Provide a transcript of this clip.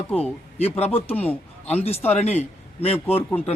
ఈ ప్రభుత్వము అందిస్తారని మేము కోరుకుంటున్నాం.